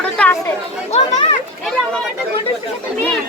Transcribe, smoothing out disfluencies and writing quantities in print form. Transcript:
আছে। ও মা, এটা আমার একটা গোল্ডেন সাথে মেয়ে।